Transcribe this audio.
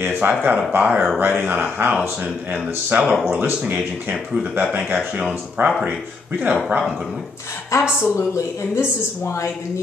If I've got a buyer writing on a house and the seller or listing agent can't prove that that bank actually owns the property, we could have a problem, couldn't we? Absolutely, and this is why the